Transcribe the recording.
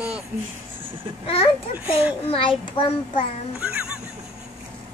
I want to paint my bum bum.